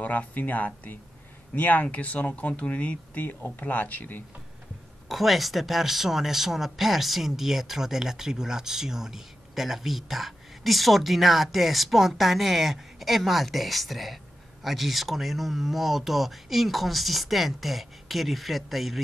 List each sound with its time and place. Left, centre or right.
0.0 s speech: left
5.0 s speech: centre